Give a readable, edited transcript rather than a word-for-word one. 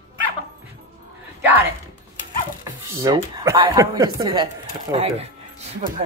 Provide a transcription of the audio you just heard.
Got it. Nope. All right, how do we just do that? Okay.